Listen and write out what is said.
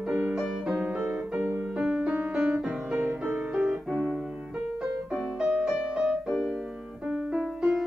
(no speech)